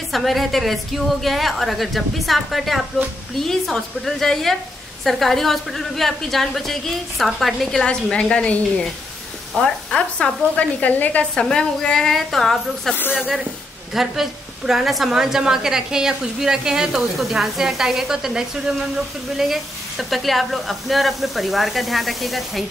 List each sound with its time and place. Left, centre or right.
0.1 s speech: centre
7.8 s speech: centre
11.4 s speech: centre
13.9 s a woman's voice: centre